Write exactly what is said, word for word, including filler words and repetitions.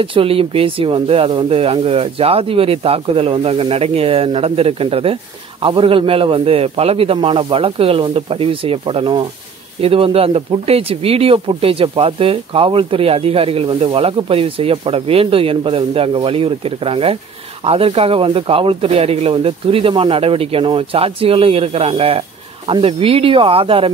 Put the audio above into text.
சொல்லியும் பேசி வந்து அது வந்து அங்கு ஜாதி வெறி தாக்குதல் வந்து அங்கே நடங்கி நடந்திருக்கின்றது. அவர்கள் மேலே வந்து பலவிதமான வழக்குகள் வந்து பதிவு செய்யப்படணும். இது வந்து அந்த புட்டேஜ் வீடியோ புட்டேஜை பார்த்து காவல்துறை அதிகாரிகள் வந்து வழக்கு பதிவு செய்யப்பட வேண்டும் என்பதை வந்து அங்கே வலியுறுத்தி இருக்கிறாங்க. அதற்காக வந்து காவல்துறை அதிகாரிகளை வந்து துரிதமாக நடவடிக்கணும். சாட்சிகளும் இருக்கிறாங்க. அந்த வீடியோ ஆதாரம்.